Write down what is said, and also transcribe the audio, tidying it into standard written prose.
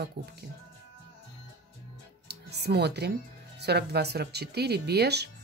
Покупки. Смотрим. 42-44, беж.